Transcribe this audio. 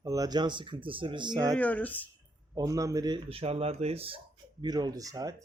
Allah can sıkıntısı, biz saat Yürüyoruz. 10'dan beri dışarılardayız. 1 oldu saat.